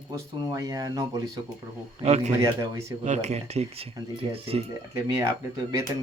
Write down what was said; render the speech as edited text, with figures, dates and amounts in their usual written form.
વસ્તુનું અહીંયા ન બોલી શકું પ્રભુ, એની મર્યાદા હોય છે. ઠીક છે. સમજી ગયા છે. એટલે મેં આપણે તો બે ત્રણ.